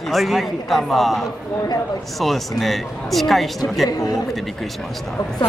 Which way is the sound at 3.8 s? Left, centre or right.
Left.